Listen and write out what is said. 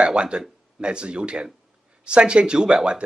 万吨来自油田，3900万吨。